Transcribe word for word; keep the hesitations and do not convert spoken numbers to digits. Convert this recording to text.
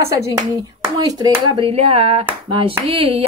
De mim uma estrela brilhar, magia.